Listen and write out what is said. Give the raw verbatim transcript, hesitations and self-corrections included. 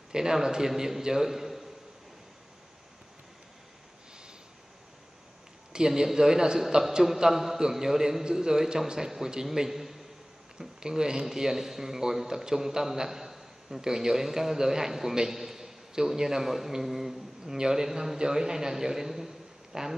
Thế nào là thiền niệm giới? Thiền niệm giới là sự tập trung tâm tưởng nhớ đến giữ giới trong sạch của chính mình. Cái người hành thiền ấy, mình ngồi mình tập trung tâm lại, mình tưởng nhớ đến các giới hạnh của mình. Ví dụ như là một mình nhớ đến năm giới hay là nhớ đến tám.